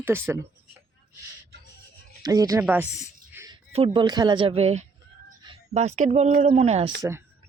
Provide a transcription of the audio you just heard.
করতেছেন। এই এটা বাস, ফুটবল খেলা যাবে, বাস্কেটবলেরও মনে আছে।